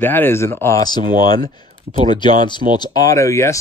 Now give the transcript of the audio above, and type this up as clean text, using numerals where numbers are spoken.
That is an awesome one. We pulled a John Smoltz auto yesterday.